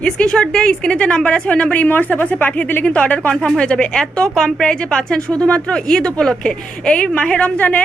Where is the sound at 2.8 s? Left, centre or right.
Centre.